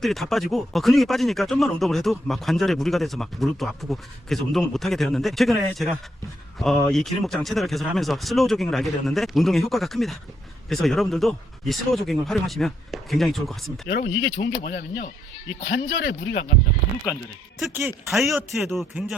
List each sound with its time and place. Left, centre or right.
0.0 s speech: centre
14.1 s speech: left
17.6 s speech: centre